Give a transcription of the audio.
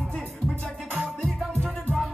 We check it out deep down to the ground.